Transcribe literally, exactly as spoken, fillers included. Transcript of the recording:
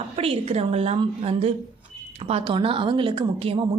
அப்படி இருக்கிறவங்கெல்லாம் வந்து பார்த்தோன்னா அவங்களுக்கு முக்கியமாக.